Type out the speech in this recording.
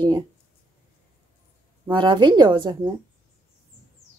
Maravilhosas, né?